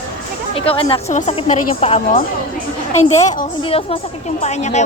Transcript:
Ikaw anak, sumasakit na rin yung paa mo? Ay, hindi. Oh, hindi daw sumasakit yung paa niya. Kaya